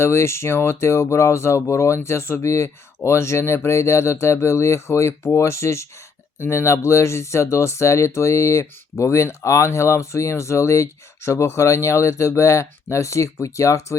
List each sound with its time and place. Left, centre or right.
0.0 s speech: left